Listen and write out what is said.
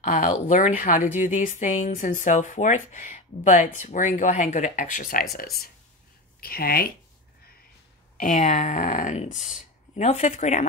Learn how to do these things and so forth. But we're going to go ahead and go to exercises. Okay. And, you know, fifth grade, I